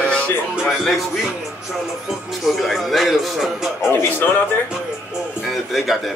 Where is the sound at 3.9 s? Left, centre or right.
Left.